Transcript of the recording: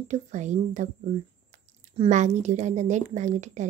To find the magnitude and the net magnetic.